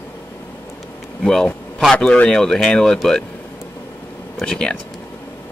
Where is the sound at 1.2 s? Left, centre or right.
Centre.